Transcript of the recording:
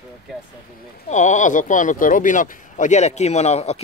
Azok van ott a Robinak, a gyerek kint van a.